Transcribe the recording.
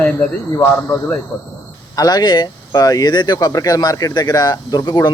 అయింది. అది ఈ వారం రోజుల్లో అయిపోతుంది. అలాగే ఏదైతే కొబ్బరికాయల మార్కెట్ దగ్గర దుర్గగుడి.